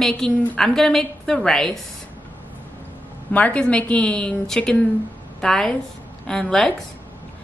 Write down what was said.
I'm gonna make the rice. Mark is making chicken thighs and legs.